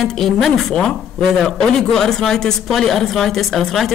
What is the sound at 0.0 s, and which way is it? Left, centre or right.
Speech, centre.